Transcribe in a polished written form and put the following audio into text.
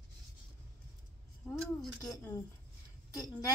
Ooh, we're getting